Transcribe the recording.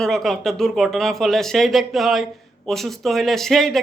রকম একটা দুর্ঘটনার ফলে সেই দেখতে হয়, অসুস্থ হইলে সেই।